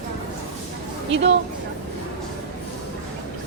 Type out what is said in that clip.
ഇതോ?